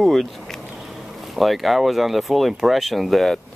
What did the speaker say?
Like, I was under full impression that